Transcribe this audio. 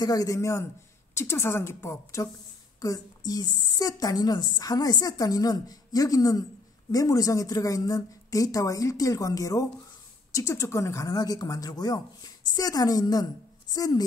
선택하게 되면 직접 사상 기법, 즉 이 set 단위는, 하나의 set 단위는 여기 있는 메모리상에 들어가 있는 데이터와 1대1 관계로 직접 접근을 가능하게끔 만들고요. set 안에 있는 set.